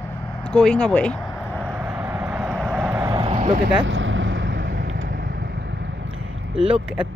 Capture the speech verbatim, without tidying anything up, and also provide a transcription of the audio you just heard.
Going away. Look at that. Look at